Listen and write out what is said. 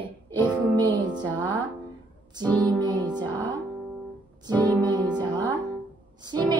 F major、G major、G major、C